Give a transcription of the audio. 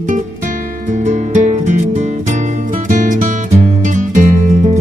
(no speech)